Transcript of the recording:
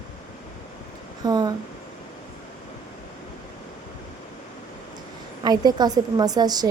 హా. అయితే కాసేపు మసాజ్.